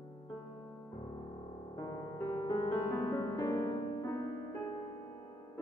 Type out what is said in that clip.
(no speech)